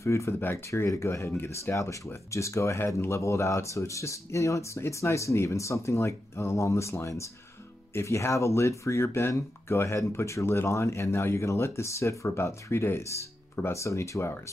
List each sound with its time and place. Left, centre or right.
0.0 s speech: left
0.3 s speech: left
0.8 s speech: left